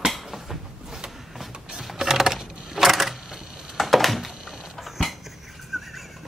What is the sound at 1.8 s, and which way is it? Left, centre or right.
Coin, centre.